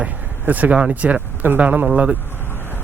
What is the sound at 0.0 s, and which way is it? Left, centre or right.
Speech, right.